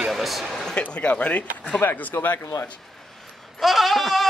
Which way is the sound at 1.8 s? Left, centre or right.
Left.